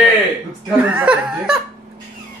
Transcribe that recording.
بتتكلم زي.